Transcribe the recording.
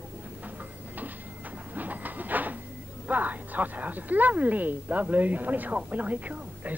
Bah, it's hot out. It's lovely. Lovely. When it's hot, we like it cold.